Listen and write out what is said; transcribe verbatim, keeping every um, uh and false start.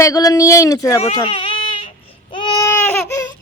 এগুলো নিয়েই নিচে যাবো, চল।